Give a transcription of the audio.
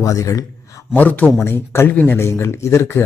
வாதிகள், மருத்துவமனை, கல்வி நிலையங்கள் இதற்கு.